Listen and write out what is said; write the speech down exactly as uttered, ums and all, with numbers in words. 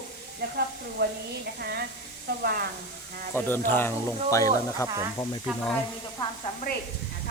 และครอบครัวนี้นะคะ สว่าง ก็เดินทางลงไปแล้วนะครับผมพ่อแม่พี่น้อง ทำอะไรมีแต่ความสำเร็จนะคะ